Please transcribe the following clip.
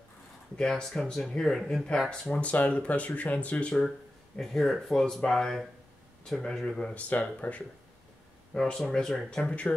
The gas comes in here and impacts one side of the pressure transducer, and here it flows by to measure the static pressure. They're also measuring temperature.